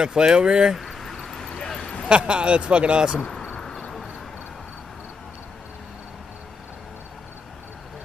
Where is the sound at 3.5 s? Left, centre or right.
Left.